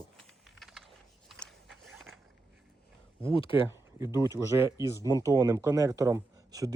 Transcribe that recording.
Вудки йдуть вже із вмонтованим конектором. Сюди.